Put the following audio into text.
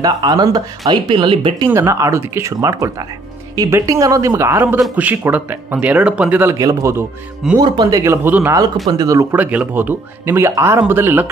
Anand IPL ನಲ್ಲಿ betting ಅನ್ನ ಆಡೋದಕ್ಕೆ ಶುರು ಮಾಡ್ಕೊಳ್ತಾರೆ. ಈ ಬೆಟ್ಟಿಂಗ್ ಅನ್ನೋದು ನಿಮ್ಗೆ ಆರಂಭದಲ್ಲಿ ಖುಷಿ ಕೊಡುತ್ತೆ. ಒಂದೆರಡು ಪಂದ್ಯದಲ್ಲಿ ಗೆಲ್ಲಬಹುದು, 3 ಪಂದ್ಯ ಗೆಲ್ಲಬಹುದು, 4 ಪಂದ್ಯದಲ್ಲೂ ಕೂಡ ಗೆಲ್ಲಬಹುದು. ನಿಮಗೆ ಆರಂಭದಲ್ಲಿ ಲಕ್ಷ.